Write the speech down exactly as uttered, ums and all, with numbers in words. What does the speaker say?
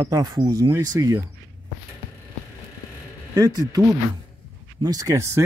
Parafuso, um é esse aí, ó. Entre tudo, não esquecendo.